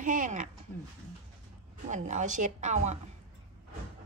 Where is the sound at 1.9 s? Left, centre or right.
Centre.